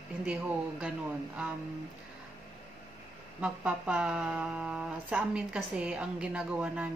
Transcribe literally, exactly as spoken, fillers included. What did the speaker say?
Hindi ho ganun. Um, magpapa sa amin kasi ang ginagawa namin.